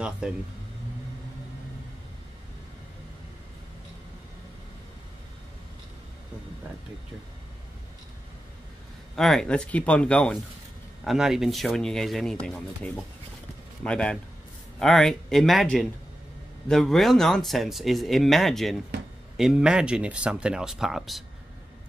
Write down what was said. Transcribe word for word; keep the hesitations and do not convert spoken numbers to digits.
Nothing. That's a bad picture. All right, let's keep on going. I'm not even showing you guys anything on the table. My bad. All right, imagine. The real nonsense is imagine, imagine if something else pops.